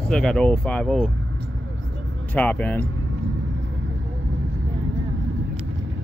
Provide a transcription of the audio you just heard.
Still got the old 5.0 top end.